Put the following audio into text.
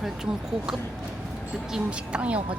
좀 고급 느낌 식당이어가지고.